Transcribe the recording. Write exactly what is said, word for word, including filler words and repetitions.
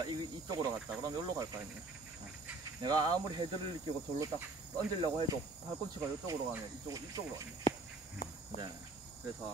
이, 이쪽으로 갔다 그러면 여기로 갈 거 아니에요. 어. 내가 아무리 헤드를 느끼고 절로 딱 던지려고 해도 팔꿈치가 이쪽으로 가면 이쪽, 이쪽으로 간다. 네. 그래서.